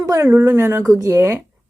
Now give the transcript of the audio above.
3번을 누르면은 거기에